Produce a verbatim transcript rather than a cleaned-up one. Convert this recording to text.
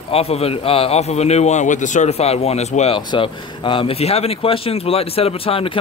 off of a, uh, off of a new one with the certified one as well. So um, if you have any questions, we'd like to set up a time to come.